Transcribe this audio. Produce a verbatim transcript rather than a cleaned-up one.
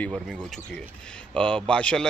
Deworming हो चुकी है। बादशाह।